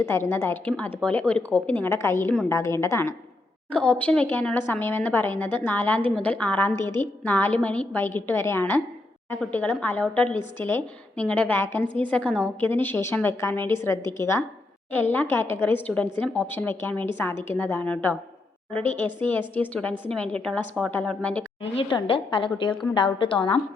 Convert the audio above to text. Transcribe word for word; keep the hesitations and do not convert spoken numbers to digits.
തരുന്നതായിരിക്കും. അതുപോലെ ഒരു കോപ്പി നിങ്ങളുടെ കയ്യിലും ഉണ്ടാകേണ്ടതാണ്. നമുക്ക് ഓപ്ഷൻ വെക്കാനുള്ള സമയമെന്ന് പറയുന്നത് നാലാം തീയതി മുതൽ ആറാം തീയതി നാല് മണി വൈകിട്ട് വരെയാണ്. എല്ലാ കുട്ടികളും അലോട്ടഡ് ലിസ്റ്റിലെ നിങ്ങളുടെ വാക്കൻസീസൊക്കെ നോക്കിയതിന് ശേഷം വെക്കാൻ വേണ്ടി ശ്രദ്ധിക്കുക. എല്ലാ കാറ്റഗറി സ്റ്റുഡൻസിനും ഓപ്ഷൻ വെക്കാൻ വേണ്ടി സാധിക്കുന്നതാണ് കേട്ടോ. Already S C S T സ്റ്റുഡൻസിന് വേണ്ടിയിട്ടുള്ള സ്പോട്ട് അലോട്ട്മെൻറ്റ് കഴിഞ്ഞിട്ടുണ്ട്. പല കുട്ടികൾക്കും ഡൗട്ട് തോന്നാം.